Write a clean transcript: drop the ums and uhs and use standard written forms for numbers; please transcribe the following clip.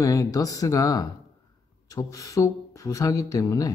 thus가 접속 부사기 때문에.